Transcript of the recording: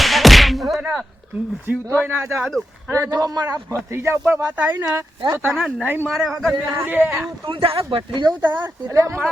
હું તને જીવતોય ના જવા દઉં. અને જો મારા ભત્રીજા ઉપર વાત આવી ને તો તને નહીં મારે વગર મેલું લે. તું તારા ભત્રીજો તારા. એટલે મારા.